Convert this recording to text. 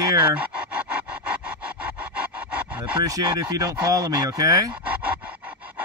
Here. I appreciate it if you don't follow me, okay?